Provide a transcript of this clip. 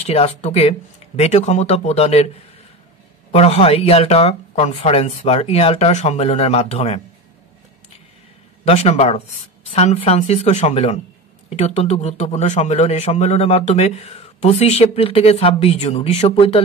রাষ্ট্রকে ভেটো ক্ষমতা প্রদানের করা হয় ইয়াল্টা কনফারেন্স বা ইয়াল্টা সম্মেলনের মাধ্যমে। 10 নম্বর, সান ফ্রান্সিসকো সম্মেলন। এটি অত্যন্ত গুরুত্বপূর্ণ সম্মেলন। এই সম্মেলনের মাধ্যমে 25 এপ্রিল থেকে 26 জুন 1945।